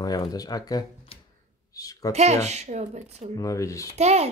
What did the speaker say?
No ja mam też Akę. Szkocja. Też Robertson. No widzisz. Też.